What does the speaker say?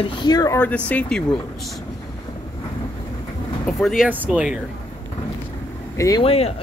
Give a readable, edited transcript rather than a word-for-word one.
Here are the safety rules for the escalator. Anyway,